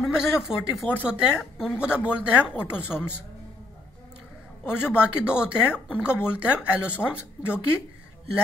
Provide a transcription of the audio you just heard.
उनमें से जो 44 होते हैं उनको तो बोलते हैं ऑटोसोम्स, और जो बाकी दो होते हैं उनको बोलते हैं एलोसोम्स, जो कि